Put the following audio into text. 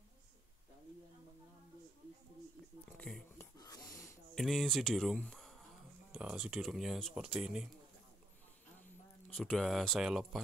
Oke. Ini CD-ROM. Nah, CD-ROM-nya seperti ini. Sudah saya lepas.